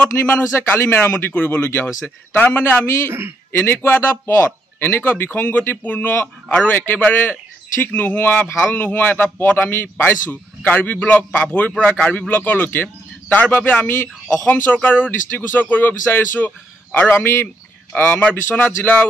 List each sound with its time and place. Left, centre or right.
0.0 s speech: left
3.1 s a man's voice: right
3.5 s a man's voice: left
17.1 s a man's voice: left
17.9 s speech: left